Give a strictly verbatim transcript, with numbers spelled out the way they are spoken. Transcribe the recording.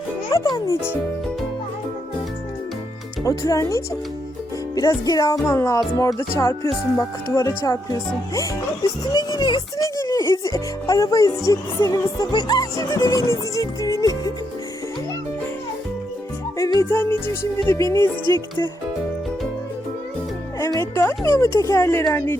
Hadi anneciğim. Otur anneciğim. Biraz geri alman lazım. Orada çarpıyorsun bak. Duvara çarpıyorsun. Üstüne geliyor, üstüne geliyor. Ezi- Araba ezecekti seni Mustafa. Ay, şimdi de beni ezecekti beni. Evet anneciğim, şimdi de beni ezecekti. Evet, dönmüyor mu tekerleri anneciğim?